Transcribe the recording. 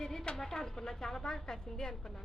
Cherry టమాటా అనుకున్నా, చాలా బాగా కాసింది అనుకున్నాను.